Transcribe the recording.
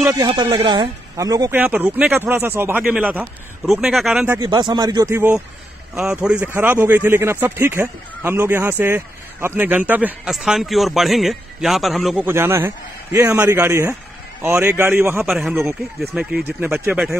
यहाँ पर लग रहा है। हम लोगों को यहाँ पर रुकने का थोड़ा सा सौभाग्य मिला था। रुकने का कारण था कि बस हमारी जो थी वो थोड़ी सी खराब हो गई थी, लेकिन अब सब ठीक है। हम लोग यहाँ से अपने गंतव्य स्थान की ओर बढ़ेंगे जहाँ पर हम लोगों को जाना है। ये हमारी गाड़ी है और एक गाड़ी वहाँ पर है हम लोगों की, जिसमें कि जितने बच्चे बैठे।